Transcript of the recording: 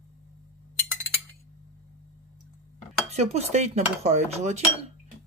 Все, пусть стоит, набухает желатин.